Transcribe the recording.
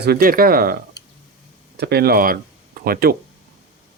07ก็ จะเป็นหลอดหัวจุก